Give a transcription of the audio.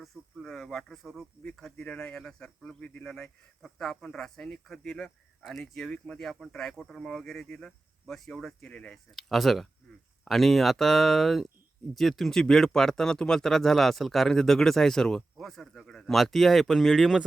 Water स्वरूप बी खत दिलं नाही, याला सरपल बी दिलं नाही. फक्त आपण रासायनिक खत दिलं आणि जैविकमध्ये आपण ट्रायकोडर्मा वगैरे दिलं, बस एवढंच केलेलं आहे सर. असं का? हम्म. आणि आता जे तुमची बेड पाडताना तुम्हाला त्रास झाला असेल, कारण ते दगडच आहे सर्व. हो सर, दगड. माती आहे पण मिडियमच.